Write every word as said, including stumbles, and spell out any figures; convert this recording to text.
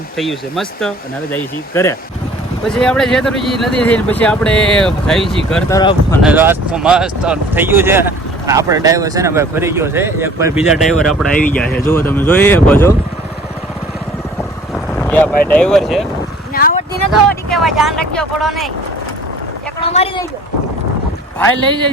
થઈ ગયું છે મસ્ત અને હવે જઈએ છીએ ઘરે. પછી આપણે શેત્રુંજી નદી થઈને પછી આપણે જઈએ છીએ ઘર તરફ. અને આજ તો મસ્ત થઈ ગયું છે અને આપણે ડ્રાઈવર છે ને ભાઈ ફરી ગયો છે. એક ભાઈ બીજા ડ્રાઈવર આપણે આવી ગયા છે. જુઓ, તમે જોઈ શકો છો, યા ભાઈ ડ્રાઈવર છે. ને આવડતી નથી હોતી કે ભાઈ, ધ્યાન રાખજો, પડો નહીં, એકડો મારી દેજો. ભાઈ લઈ જાય.